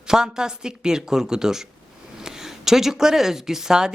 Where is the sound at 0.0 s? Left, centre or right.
Centre.